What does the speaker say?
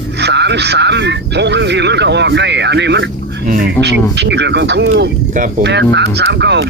336จังซี่มันก็ออกได้ อันนี้มัน อืม คีกแล้วก็คู่ ครับผม แต่339